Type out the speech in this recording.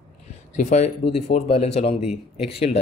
So if I do the force balance along the axial